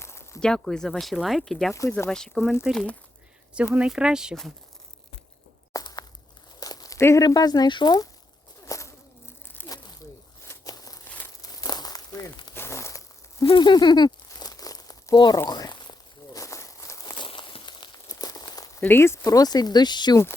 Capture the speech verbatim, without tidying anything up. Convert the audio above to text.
Дякую за ваші лайки, дякую за ваші коментарі. Всього найкращого. Ти гриба знайшов? Порох. Ліс просить дощу.